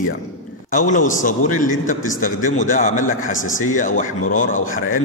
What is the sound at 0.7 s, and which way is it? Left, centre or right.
A man's voice, left.